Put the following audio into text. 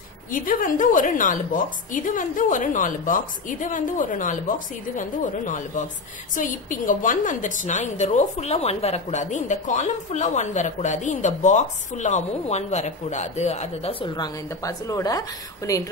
இது வந்து ஒரு 4 பாக்ஸ், இது வந்து ஒரு 4 பாக்ஸ், இது வந்து ஒரு 4 பாக்ஸ், இது வந்து ஒரு 4 பாக்ஸ். ஸோ இப்போ இங்க 1 வந்துருச்சுன்னா இந்த ரோ ஃபுல்லா 1 வரக்கூடாது, இந்த காலம் ஃபுல்லா 1 வரக்கூடாது, இந்த பாக்ஸ் ஃபுல்லாவும் 1 வரக்கூடாது. அதுதான் சொல்றாங்க இந்த பசிலோட ஒரு.